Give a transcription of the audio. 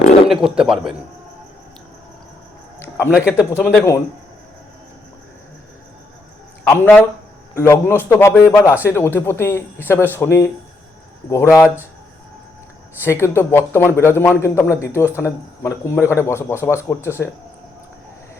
আপনি করতে পারবেন। আপনার ক্ষেত্রে প্রথমে দেখুন, আপনার লগ্নস্থভাবে বা রাশির অধিপতি হিসাবে শনি গ্রহরাজ, সে কিন্তু বর্তমান বিরাজমান কিন্তু আপনার দ্বিতীয় স্থানে মানে কুম্ভের ঘরে বসবাস করছে সে।